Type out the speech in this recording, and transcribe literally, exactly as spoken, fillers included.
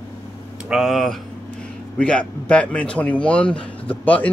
Uh, we got Batman twenty-one, The Button.